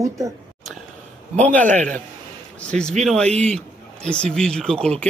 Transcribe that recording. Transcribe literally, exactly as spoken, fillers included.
Bom, galera, vocês viram aí esse vídeo que eu coloquei?